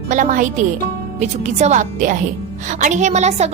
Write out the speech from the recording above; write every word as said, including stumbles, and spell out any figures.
मला माहिती आहे मी चुकीचं वागते आहे आणि हे मला सगळं.